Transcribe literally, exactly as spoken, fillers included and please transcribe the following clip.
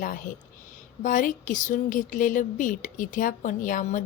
आहे. बारीक किसून घेतलेलं बीट इथे आपण यामध्ये.